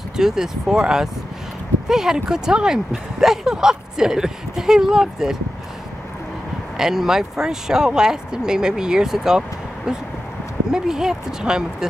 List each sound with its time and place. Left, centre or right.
0.2 s speech: centre
6.8 s speech: centre